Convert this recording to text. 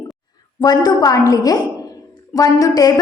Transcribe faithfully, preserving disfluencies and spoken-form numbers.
ಒಂದು ಬಾಣಲಿಗೆ ಒಂದು ಟೇಬಲ್.